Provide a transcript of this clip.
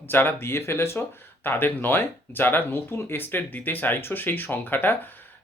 যারা দিয়ে ফেলেছো তাদের নয়, যারা নতুন এস্টেট দিতে চাইছো সেই সংখ্যাটা।